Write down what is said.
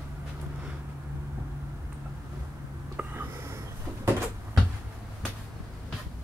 (no speech)